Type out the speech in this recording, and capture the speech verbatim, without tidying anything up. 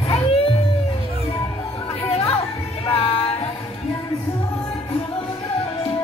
ไปแล้ว บ๊ายบาย